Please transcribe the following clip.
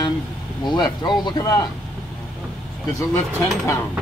And we'll lift. Oh, look at that. Does it lift 10 pounds?